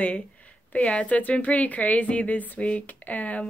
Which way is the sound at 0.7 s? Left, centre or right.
Left.